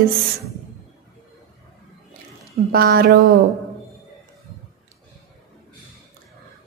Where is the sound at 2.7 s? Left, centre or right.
Right.